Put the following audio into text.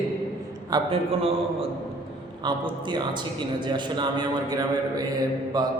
আপনার কোনো আপত্তি আছে কি না যে আসলে আমি আমার গ্রামের বা।